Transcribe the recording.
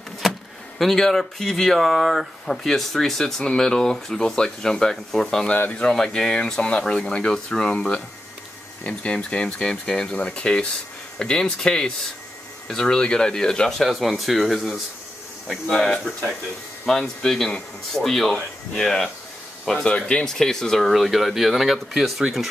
Then you got our PVR, our PS3 sits in the middle, because we both like to jump back and forth on that. These are all my games. I'm not really going to go through them, but games, games, games, games, games, and then a case. A games case is a really good idea. Josh has one too. His is like that. Mine's protected. Mine's big and steel. Yeah. But games cases are a really good idea. Then I got the PS3 controller.